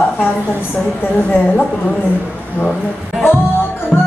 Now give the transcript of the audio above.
Khan kan sawi tel ve lawk duh ni.